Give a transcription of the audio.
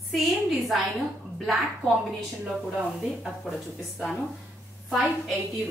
Same design black combination లో కూడా ఉంది, అది కూడా చూపిస్తాను. 580.